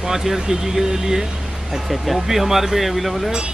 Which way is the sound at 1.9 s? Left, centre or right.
Centre.